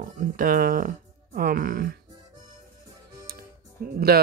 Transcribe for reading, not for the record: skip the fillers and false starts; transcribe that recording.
The